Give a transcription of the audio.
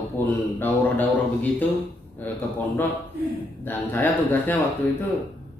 Maupun daurah-daurah begitu ke pondok. Dan saya tugasnya waktu itu.